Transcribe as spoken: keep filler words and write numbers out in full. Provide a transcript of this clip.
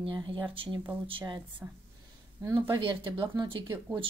Ярче не получается. Ну, поверьте, блокнотики очень.